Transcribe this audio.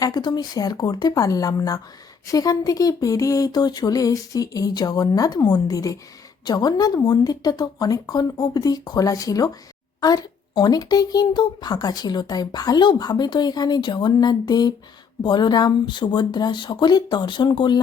একদমই শেয়ার করতে পারলাম না। সেখান থেকে বেরিয়েই তো চলে এসেছি এই জগন্নাথ মন্দিরে। জগন্নাথ মন্দিরটা তো অনেকক্ষণ অবধি খোলা ছিল আর অনেকটাই কিন্তু ফাঁকা ছিল, তাই ভালোভাবে তো এখানে জগন্নাথ দেব, বলরাম, সুভদ্রা সকলের দর্শন করলাম।